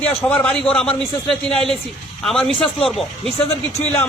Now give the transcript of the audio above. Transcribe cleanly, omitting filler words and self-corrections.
দিয়া সবার বাড়ি ঘর আমার মিসেসরে চিনাই লেছি, আমার মিসেস লড়বো, মিসেসের কিছু হইলে।